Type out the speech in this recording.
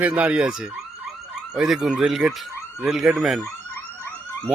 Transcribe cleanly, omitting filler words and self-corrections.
দাঁড়িয়ে আছে। ওই দেখুন rail gate man.